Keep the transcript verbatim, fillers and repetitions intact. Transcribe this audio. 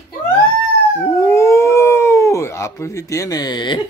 Uh, ah, pues sí tiene.